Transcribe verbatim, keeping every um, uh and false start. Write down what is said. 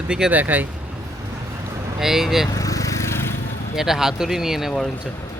দিকে দেখাই, এই যে এটা হাতুড়ি নিয়ে নে বরঞ্চ।